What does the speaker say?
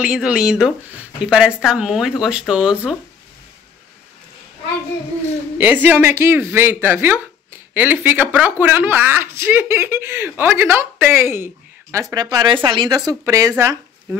Lindo, lindo. E parece que tá muito gostoso. Esse homem aqui inventa, viu? Ele fica procurando arte onde não tem. Mas preparou essa linda surpresa.